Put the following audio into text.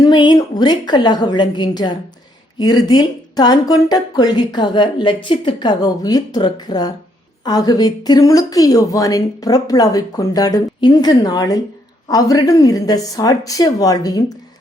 உண்மையின் உரைக்கல்லாக விளங்குகின்றார். இறுதியில் தான் கொண்ட கொள்கைக்காக, லட்சியத்திற்காக உயிர் துறக்கிறார். ஆகவே திருமுழுக்கு யோவானின் பிறப்புழாவை கொண்டாடும் இந்த நாளில் அவரிடம் இருந்த சாட்சிய வாழ்வையும்